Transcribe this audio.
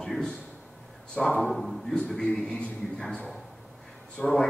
Juice. Sop used to be the ancient utensil. Sort of like